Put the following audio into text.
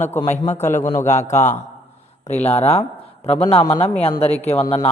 మహిమ కలుగునుగాక. ప్రియులారా, ప్రభునామన మీ అందరికీ వందనాలు.